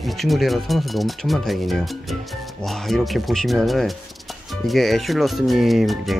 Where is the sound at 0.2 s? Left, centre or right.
Centre.